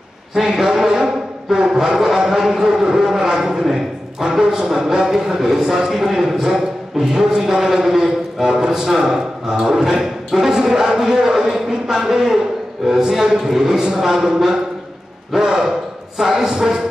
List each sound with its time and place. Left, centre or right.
0.3 s chant: centre
0.7 s speech: centre